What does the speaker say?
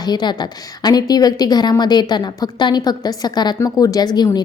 बाहेर राहतात आणि ती व्यक्ती घरामध्ये येताना फक्त आणि फक्त सकारात्मक ऊर्जाच घेऊन येते.